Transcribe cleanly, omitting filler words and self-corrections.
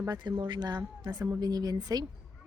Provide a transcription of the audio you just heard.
Herbaty można na zamówienie więcej.